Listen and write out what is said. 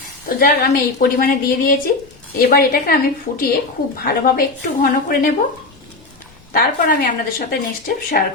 তো যাক, আমি এই পরিমাণে দিয়ে দিয়েছি। এবার এটাকে আমি ফুটিয়ে খুব ভালোভাবে একটু ঘন করে নেব। তারপর আমি আপনাদের সাথে next step share.